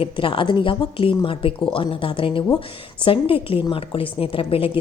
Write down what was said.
ಇರ್ತೀರ. ಅದನ್ನು ಯಾವಾಗ ಕ್ಲೀನ್ ಮಾಡಬೇಕು ಅನ್ನೋದಾದರೆ ನೀವು ಸಂಡೇ ಕ್ಲೀನ್ ಮಾಡ್ಕೊಳ್ಳಿ ಸ್ನೇಹಿತರೆ. ಬೆಳಗ್ಗೆ.